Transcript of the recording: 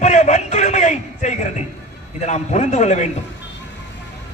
வன்கொடுமையை செய்கிறது. இதை நாம் புரிந்து கொள்ள வேண்டும்.